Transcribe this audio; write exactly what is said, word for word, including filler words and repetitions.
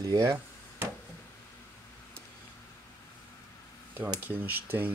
L E. Então aqui a gente tem.